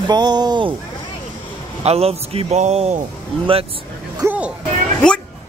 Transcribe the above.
Ball. I love skee ball. Let's go. What?